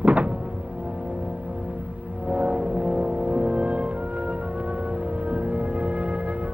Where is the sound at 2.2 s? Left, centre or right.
Right.